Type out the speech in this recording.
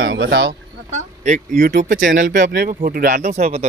हाँ, बताओ। बताओ। एक यूट्यूब पे चैनल पे अपने पे फोटो डाल दूँ, सब पता।